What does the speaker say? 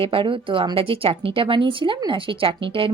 পারো। তো আমরা যে চাটনিটা বানিয়েছিলাম না, সেই চাটনিটা এর